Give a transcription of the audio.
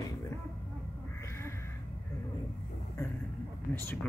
Even. And Mr.